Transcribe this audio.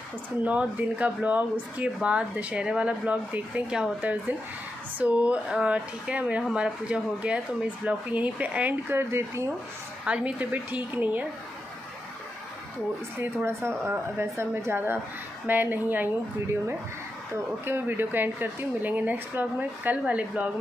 उसको 9 दिन का ब्लॉग, उसके बाद दशहरे वाला ब्लॉग देखते हैं क्या होता है उस दिन। सो ठीक है, हमारा पूजा हो गया है, तो मैं इस ब्लॉग को यहीं पे एंड कर देती हूँ। आज मेरी तबीयत ठीक नहीं है तो इसलिए थोड़ा सा वैसा मैं ज़्यादा नहीं आई हूँ वीडियो में। तो ओके, मैं वीडियो को एंड करती हूँ, मिलेंगे नेक्स्ट ब्लॉग में, कल वाले ब्लॉग में।